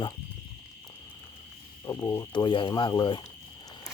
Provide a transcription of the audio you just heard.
โอ้โหตัวใหญ่มากเลย